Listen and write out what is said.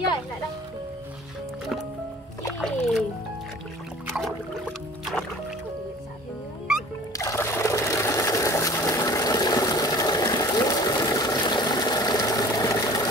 Lại đây.